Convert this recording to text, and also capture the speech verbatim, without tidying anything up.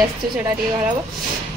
ଆସିଛୁ, ସେଇଟା ଟିକେ ଭଲ ହେବ।